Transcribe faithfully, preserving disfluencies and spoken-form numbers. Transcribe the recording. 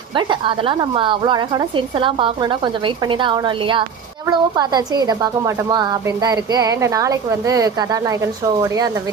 But அதெல்லாம் நம்ம அவ்வளோ அழகான சீன்ஸ் எல்லாம் பார்க்கணுன்னா கொஞ்சம் வெயிட் பண்ணி தான் ஆகணும் இல்லையா? எவ்வளவோ பார்த்தாச்சு, இதை பார்க்க மாட்டோமா அப்படின்னு தான் இருக்குது. அண்ட் நாளைக்கு வந்து கதாநாயகன் ஷோவோடைய அந்த.